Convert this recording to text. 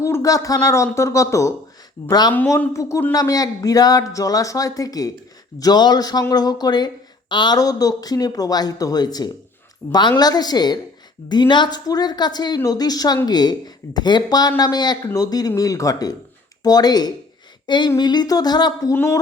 ঠাকুরগাঁ থানার অন্তর্গত ব্রাহ্মণপুকুর নামে এক বিরাট জলাশয় থেকে জল সংগ্রহ করে আরও দক্ষিণে প্রবাহিত হয়েছে। বাংলাদেশের দিনাজপুরের কাছে এই নদীর সঙ্গে ঢেপা নামে এক নদীর মিল ঘটে। পরে এই মিলিত ধারা।